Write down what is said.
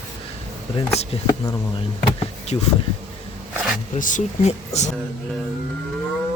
В принципі, нормально. Тюфи там присутні.